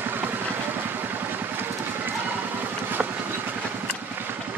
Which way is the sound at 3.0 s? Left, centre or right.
Right.